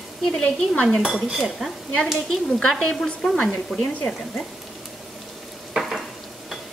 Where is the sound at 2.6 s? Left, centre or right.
Centre.